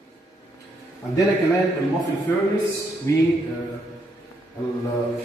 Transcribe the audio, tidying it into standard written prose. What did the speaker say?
عندنا كمان ال muffle furnace و.